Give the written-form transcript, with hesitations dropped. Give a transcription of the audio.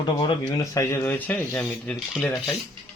ছোট বড় বিভিন্ন সাইজের রয়েছে। এই যে আমি যদি খুলে দেখাই।